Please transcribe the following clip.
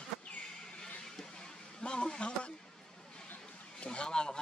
មកហៅបាន ចំហៅបាន។